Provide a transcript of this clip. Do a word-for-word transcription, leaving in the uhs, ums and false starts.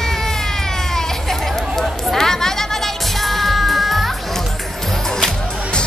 さあ、まだまだいくよ。